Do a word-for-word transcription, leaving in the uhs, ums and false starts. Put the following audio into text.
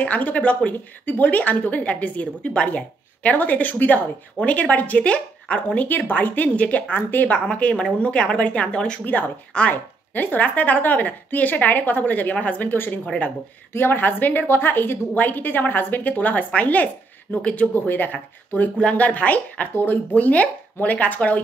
আমি তোকে ব্লক করিনি, তুই বলবি আমি তোকে অ্যাড্রেস দিয়ে দেবো, তুই বাড়ি আয়। কেন বলতো, এতে সুবিধা হবে অনেকের বাড়ি যেতে আর অনেকের বাড়িতে নিজেকে আনতে বা আমাকে মানে অন্যকে আমার বাড়িতে আনতে অনেক সুবিধা হবে। আয়, জানিস তো, রাস্তায় দাঁড়াতে হবে না, তুই এসে ডাইরেক্ট কথা বলে যাবি। আমার হাজব্যান্ডকেও সেদিন ঘরে রাখবো। তুই আমার হাজব্যান্ডের কথা, এই যে ওয়াইটিতে যে আমার হাজব্যান্ডকে তোলা হয় স্পাইনলেস, নোকের যোগ্য হয়ে দেখাক তোর ওই কুলাঙ্গার ভাই আর তোর ওই বইনের মলে কাজ করা ওই।